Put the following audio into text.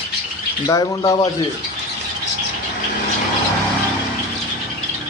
Diamond ডাব আছে।